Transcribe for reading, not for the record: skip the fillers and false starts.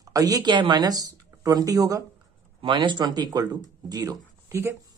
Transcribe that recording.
और ये क्या है, -20 होगा, -20 इक्वल टू 0, ठीक है।